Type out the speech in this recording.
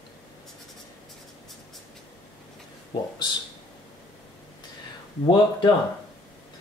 Watts. Work done.